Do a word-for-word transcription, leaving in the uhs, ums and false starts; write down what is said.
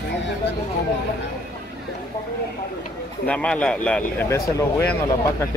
Nada más, la, la, en vez de lo bueno, las vacas que